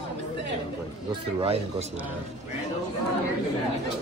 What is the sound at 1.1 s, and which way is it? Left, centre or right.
Speech, centre.